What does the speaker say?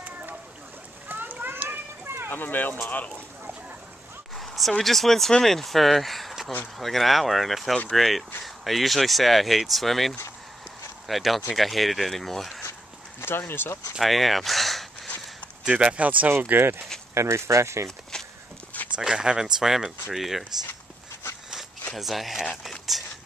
I'm a male model. So we just went swimming for like an hour and it felt great. I usually say I hate swimming, but I don't think I hate it anymore. You talking to yourself? I am. Dude, that felt so good and refreshing. It's like I haven't swam in 3 years. Because I haven't.